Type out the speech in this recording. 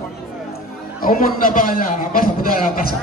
Ụmụnne be anyị a na-agbasapụta ya agbasa.